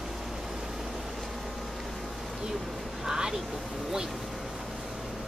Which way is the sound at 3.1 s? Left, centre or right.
Centre.